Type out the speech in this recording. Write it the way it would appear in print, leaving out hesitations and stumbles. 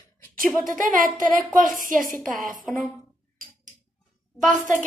Ci potete mettere qualsiasi telefono. Basta che